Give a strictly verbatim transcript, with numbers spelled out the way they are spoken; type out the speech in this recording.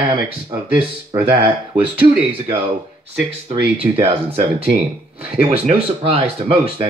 Dynamics of this or that was two days ago, six three two thousand seventeen. It was no surprise to most that